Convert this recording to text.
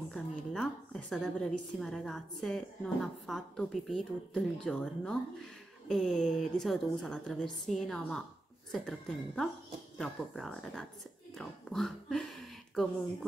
Camilla, è stata bravissima ragazze, non ha fatto pipì tutto il giorno e di solito usa la traversina, ma si è trattenuta. Troppo brava ragazze, troppo. Comunque.